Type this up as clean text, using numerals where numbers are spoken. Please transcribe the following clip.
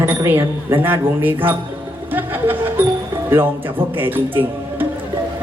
นักเรียน และนาดวงนี้ครับ ลองจากพ่อแก่จริง ๆ